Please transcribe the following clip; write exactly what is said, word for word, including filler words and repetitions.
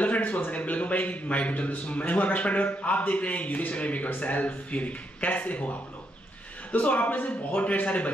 Hello friends, once again welcome back my YouTube channel. दोस्तों मैं हूं आकाश पांडे और आप देख रहे हैं unique make yourself unique. कैसे हो आप लोग? दोस्तों आप में से बहुत ढेर सारे।